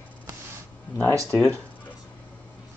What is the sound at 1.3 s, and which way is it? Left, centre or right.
Speech, left.